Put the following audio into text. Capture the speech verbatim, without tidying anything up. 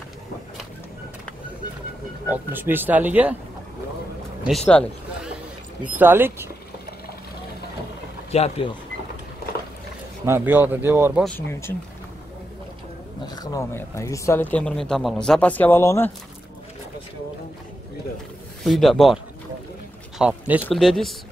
Oltmish beshtaligi? Nechtalik? Yuztalik? Gap yo'q. Mana bu yoqda devor bor, shuning uchun bunaqa qila olmayapman. Yuztalik temir metan balon. Zapaska baloni? Uyda. Uyda bor. Xo'p, necha pul dedingiz?